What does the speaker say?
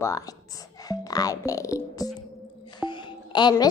Art that I made. And